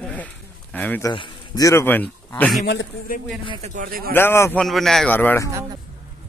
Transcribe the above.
हामी त 0 पोइन्ट। मैले त पुग्दै पुगेन, मेरो त गर्दै। जामा फोन पनि आयो घरबाट।